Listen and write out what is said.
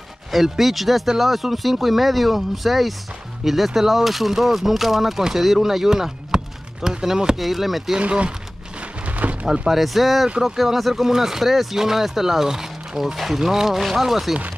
El pitch de este lado es un 5.5, un 6. Y el de este lado es un 2. Nunca van a coincidir una y una. Entonces tenemos que irle metiendo. Al parecer creo que van a ser como unas 3 y una de este lado. O si no, algo así.